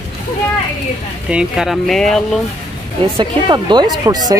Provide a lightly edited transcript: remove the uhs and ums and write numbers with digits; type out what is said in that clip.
Tem caramelo. Esse aqui tá 2 por 6.